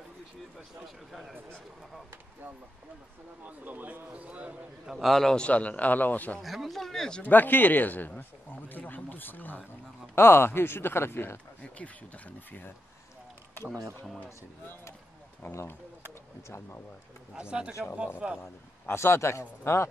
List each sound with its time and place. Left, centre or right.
0.8 s speech: centre
3.4 s a man's voice: right
4.8 s speech: centre
5.4 s a man's voice: left
6.4 s speech: centre
7.2 s speech: left
11.6 s a man's voice: left
15.4 s speech: left
17.3 s speech: centre
18.4 s a man's voice: left